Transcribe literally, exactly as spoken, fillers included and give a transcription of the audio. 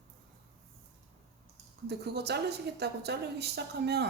근데 그거 자르시겠다고 자르기 시작하면.